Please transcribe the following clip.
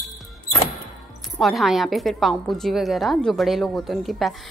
और हाँ, यहाँ पे फिर पाँव पूजी वगैरह जो बड़े लोग होते हैं उनकी।